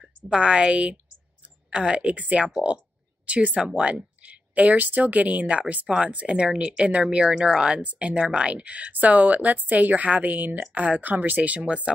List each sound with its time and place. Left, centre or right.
0.0 s speech: centre
7.8 s speech: right
8.1 s speech: centre
8.5 s a woman's voice: right